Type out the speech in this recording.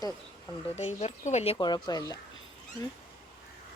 ഉണ്ട്. ഇവർക്ക് വലിയ കുഴപ്പമില്ല.